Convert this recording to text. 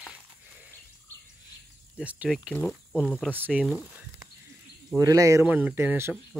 Just വെക്കുന്നു, ഒന്ന് press ചെയ്യുന്നു. ഒരു ലെയർ മണ്ണിട്ടതിന് ശേഷം.